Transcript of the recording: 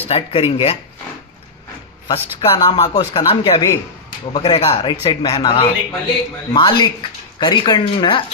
Start करेंगे। First का नाम आपको, उसका नाम क्या अभी वो बकरे का राइट साइड में है ना, मालिक करीकन।